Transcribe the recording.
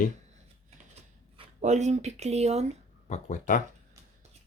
Olympique Lyon. Paqueta.